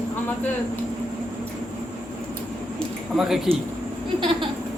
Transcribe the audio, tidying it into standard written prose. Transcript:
আমাকে। আমাকে কি?